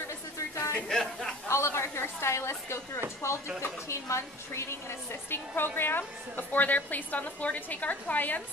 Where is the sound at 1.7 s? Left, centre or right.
Left.